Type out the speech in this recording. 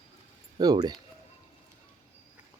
एवढे.